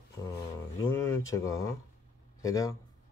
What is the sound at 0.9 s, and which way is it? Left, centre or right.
Speech, centre.